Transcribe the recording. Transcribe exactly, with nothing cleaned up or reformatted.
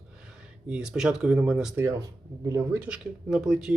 І спочатку він у мене стояв біля витяжки на плиті.